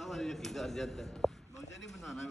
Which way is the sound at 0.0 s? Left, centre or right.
Centre.